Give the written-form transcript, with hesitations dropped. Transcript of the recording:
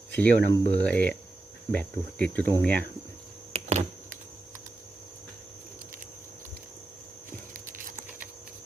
Serial number ไอ้ แบตอยู่ติดอยู่ตรงเนี้ย